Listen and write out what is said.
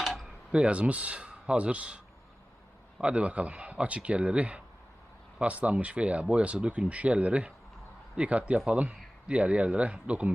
Beyazımız hazır. Hadi bakalım, açık yerleri, paslanmış veya boyası dökülmüş yerleri bir kat yapalım. Diğer yerlere dokunmayalım.